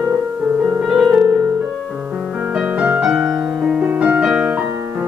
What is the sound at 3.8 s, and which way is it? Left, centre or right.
Music, right.